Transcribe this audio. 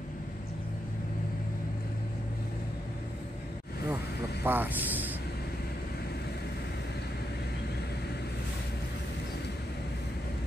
Oh, lepas.